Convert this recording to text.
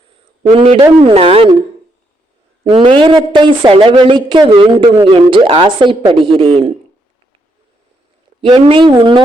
உன்னிடம் நான் நேரத்தை செலவழிக்க வேண்டும் என்று ஆசைப்படுகிறேன். என்னை உன்னோடு.